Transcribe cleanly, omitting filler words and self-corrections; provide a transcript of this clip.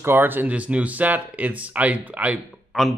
Cards in this new set. I